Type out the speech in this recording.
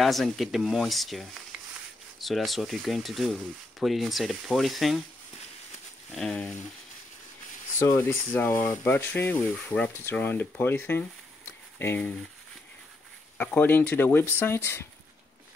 Doesn't get the moisture. So that's what we're going to do. We put it inside the polythene. And so this is our battery. We've wrapped it around the polythene, and according to the website,